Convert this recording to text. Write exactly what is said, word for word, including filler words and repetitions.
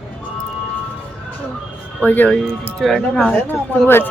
ওই যে ওই চূড়াটা না।